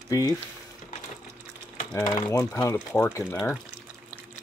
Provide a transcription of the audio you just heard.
Beef and 1 pound of pork in there.